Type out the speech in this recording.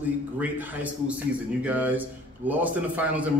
Great high school season. You guys lost in the finals in